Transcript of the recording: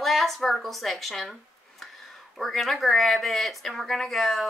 Last vertical section, we're going to grab it and we're going to go.